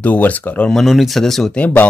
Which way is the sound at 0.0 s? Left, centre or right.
Left.